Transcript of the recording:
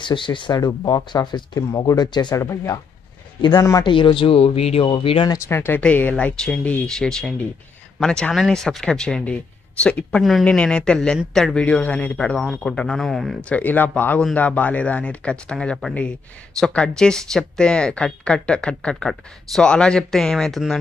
సృష్టిస్తాడు, box ఆఫీస్కి మొగుడు వచ్చేసాడు భయ్యా. ఇదనమాట ఈరోజు వీడియో. వీడియో నచ్చినట్లయితే లైక్ చేయండి, షేర్ చేయండి, మన ఛానల్ని సబ్స్క్రైబ్ చేయండి. సో ఇప్పటి నుండి నేనైతే లెంత్ వీడియోస్ అనేది పెడదాం అనుకుంటున్నాను. సో ఇలా బాగుందా బాగాలేదా అనేది ఖచ్చితంగా చెప్పండి. సో కట్ చేసి చెప్తే cut cut cut cut cut, so అలా చెప్తే ఏమవుతుందంటే.